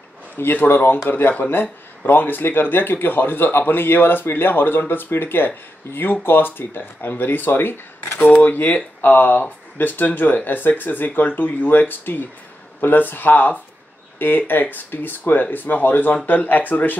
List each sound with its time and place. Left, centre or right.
0.4 s speech: left
8.2 s speech: left